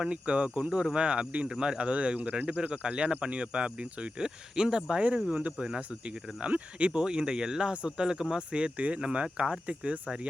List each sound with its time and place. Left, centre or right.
0.0 s speech: right
1.5 s speech: centre
1.9 s speech: right
5.3 s speech: right
5.5 s speech: centre
6.1 s speech: right